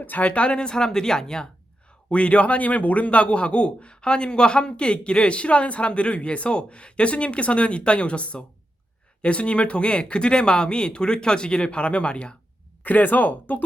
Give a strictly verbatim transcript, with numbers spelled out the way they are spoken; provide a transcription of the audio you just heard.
잘 따르는 사람들이 아니야. 오히려 하나님을 모른다고 하고 하나님과 함께 있기를 싫어하는 사람들을 위해서 예수님께서는 이 땅에 오셨어. 예수님을 통해 그들의 마음이 돌이켜지기를 바라며 말이야. 그래서 똑똑